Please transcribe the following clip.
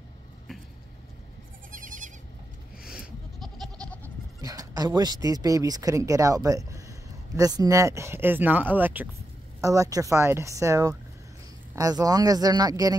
I wish these babies couldn't get out, but this net is not electrified, so as long as they're not getting